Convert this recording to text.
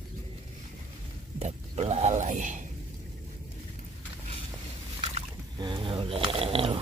ดักปลาไหล เอาแล้ว